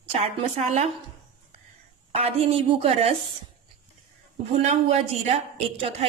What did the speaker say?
चाट मसाला, आधे नींबू का रस, भुना हुआ जीरा 1/4।